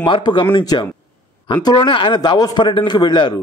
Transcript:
మార్పు గమనించాం. అంతలోనే ఆయన దావోస్ పర్యటనకు వెళ్లారు.